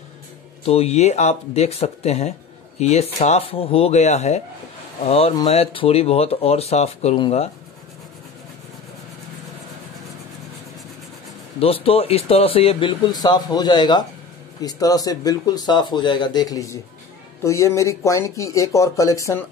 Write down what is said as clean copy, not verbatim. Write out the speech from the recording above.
तो ये आप देख सकते हैं कि ये साफ हो गया है और मैं थोड़ी बहुत और साफ करूंगा। दोस्तों इस तरह से ये बिल्कुल साफ हो जाएगा, इस तरह से बिल्कुल साफ हो जाएगा, देख लीजिए। तो ये मेरी कॉइन की एक और कलेक्शन।